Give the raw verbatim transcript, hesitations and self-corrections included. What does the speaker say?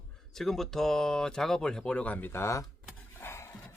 지금부터 작업을 해보려고 합니다.